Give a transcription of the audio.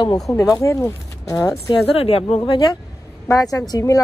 Không thể bóc hết luôn. Đó, xe rất là đẹp luôn các bác nhé. 395.